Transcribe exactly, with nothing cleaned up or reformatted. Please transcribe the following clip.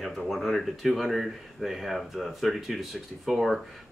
They have the one hundred to two hundred, they have the thirty-two to sixty-four,